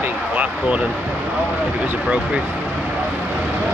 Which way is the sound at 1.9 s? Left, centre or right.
Centre.